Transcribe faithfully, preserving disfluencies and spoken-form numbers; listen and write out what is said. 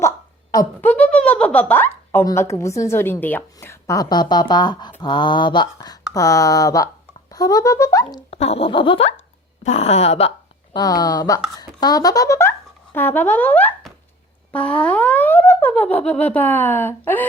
아빠바바바바바바. 엄마 그 무슨 소린데요? 바바바바 바바 바바 바바바바바 바바바바바 바바 바바 바바바바바 바바바바바 바바바바바바바.